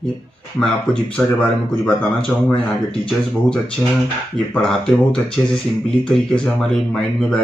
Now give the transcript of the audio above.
मैं आपको जिप्सा के बारे में कुछ बताना चाहूँगा। यहाँ के टीचर्स बहुत अच्छे हैं, ये पढ़ाते बहुत अच्छे से, सिंपली तरीके से हमारे माइंड में बैठ।